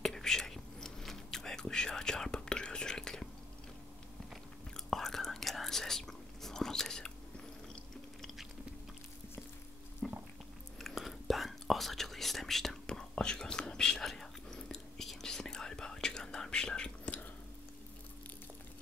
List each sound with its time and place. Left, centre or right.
0.0 s whispering: centre
4.3 s whispering: centre
10.0 s a sound: centre
10.8 s whispering: centre